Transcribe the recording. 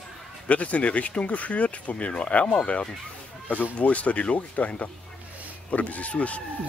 Wird es in die Richtung geführt, wo wir nur ärmer werden? Also wo ist da die Logik dahinter? Oder wie siehst du es?